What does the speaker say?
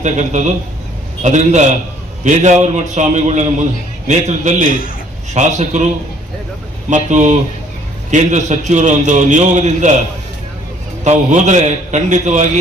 ಇರ್ತಕ್ಕಂಥದ್ದು. ಅದರಿಂದ ಪೇಜಾವರ ಮಠ ಸ್ವಾಮಿಗಳ ನೇತೃತ್ವದಲ್ಲಿ ಶಾಸಕರು ಮತ್ತು ಕೇಂದ್ರ ಸಚಿವರ ಒಂದು ನಿಯೋಗದಿಂದ ತಾವು ಹೋದರೆ ಖಂಡಿತವಾಗಿ.